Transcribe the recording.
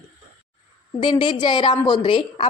दिंडीत Jairam Bondre.